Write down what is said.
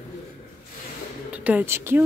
Тут и очки.